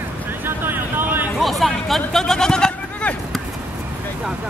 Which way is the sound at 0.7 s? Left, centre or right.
Right.